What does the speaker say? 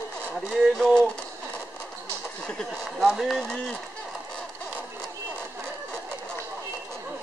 Marielo, Flamini.